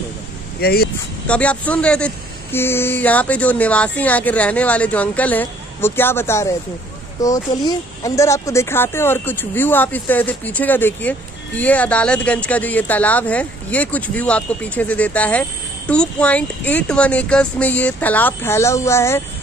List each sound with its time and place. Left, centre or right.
0.6 s speech: left
1.2 s speech: centre